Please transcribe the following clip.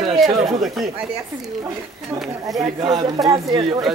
Me ajuda aqui? Maria Silvia. Obrigado, prazer. Bom dia.